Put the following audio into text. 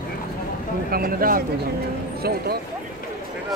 Hoe gaan we naar daar toe dan? Zo toch?